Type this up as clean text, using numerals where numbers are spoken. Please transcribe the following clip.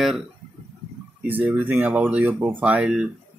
Is everything about your profile.